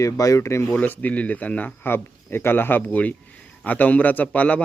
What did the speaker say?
Biotrim बोलस दिलेले त्यांना, हाफ एकाला हाफ गोळी. आता उंबराचा पाला.